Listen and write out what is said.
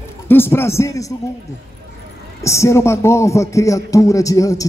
Dos prazeres do mundo. Ser uma nova criatura diante